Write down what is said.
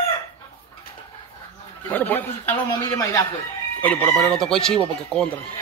Bueno, pues. Me puse esta loma a mí de maidá, fue. Oye, pero no tocó el chivo porque contra.